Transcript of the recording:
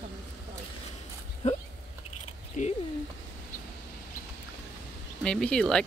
Maybe he likes.